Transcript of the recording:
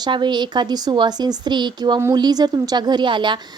अशा वेळी एखादी सुवासीन स्त्री किंवा मुली जर तुमच्या घरी आल्या.